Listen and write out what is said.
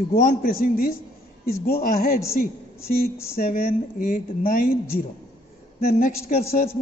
You go on pressing this, is go ahead, see 6, 7, 8, 9, 0. Then next cursor.